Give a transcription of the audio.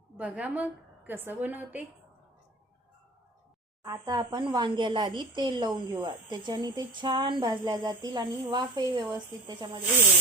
बघा मग कसं बनवते. आता आपण वांग्याला आधी तेल लावून घेऊया, त्याच्याने ते छान भाजल्या जातील आणि वाफही व्यवस्थित त्याच्यामध्ये हे.